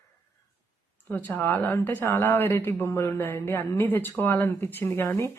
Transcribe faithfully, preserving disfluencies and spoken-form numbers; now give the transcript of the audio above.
So చాలా అంటే చాలా వెరైటీ బొమ్మలు ఉన్నాయండి. అన్నీ తెచ్చుకోవాలనిపించింది కానీ.